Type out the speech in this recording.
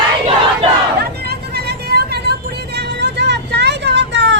রাতের অন্ধকারে দেহ কেন পুড়িয়ে দেওয়া হলো? জবাব চাই, জবাব দাও।